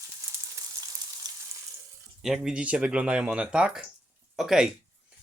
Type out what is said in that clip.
Jak widzicie, wyglądają one tak. Ok.